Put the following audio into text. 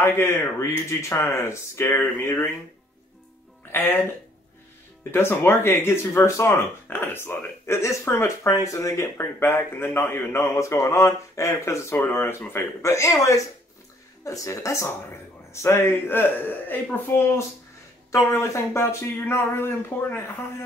Taiga and Ryuji trying to scare Miorine, and it doesn't work, and it gets reversed on him. And I just love it. It's pretty much pranks and then getting pranked back and then not even knowing what's going on. And because it's Toradora, it's my favorite. But anyways, that's it. That's all I really want to say. April Fools, don't really think about you. You're not really important.